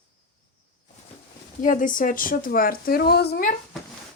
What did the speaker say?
54 розмір.